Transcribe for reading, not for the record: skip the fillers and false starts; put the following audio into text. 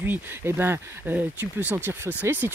Eh ben, tu peux sentir frustré. Si tu